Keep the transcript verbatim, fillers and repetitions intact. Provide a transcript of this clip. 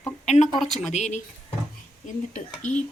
അപ്പം എണ്ണ കുറച്ച് മതി ഇനി. എന്നിട്ട് ഈ